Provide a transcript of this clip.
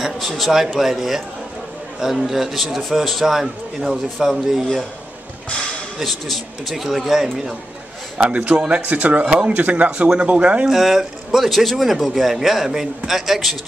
Since I played here, and this is the first time, you know, they found the this particular game, you know. And they've drawn Exeter at home. Do you think that's a winnable game? Well, it is a winnable game, yeah. I mean,